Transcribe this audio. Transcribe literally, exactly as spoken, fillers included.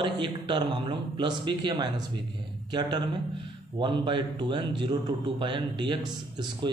एक टर्म हम लोग प्लस भी किए माइनस भी किए। क्या टर्म है? One by two n zero to two pi n d x, इसको।